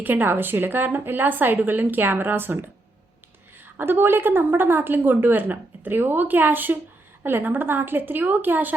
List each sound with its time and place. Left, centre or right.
0.0 s a woman's voice: right
3.8 s a woman's voice: right